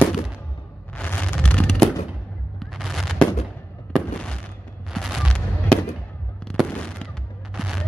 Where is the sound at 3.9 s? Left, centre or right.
Centre.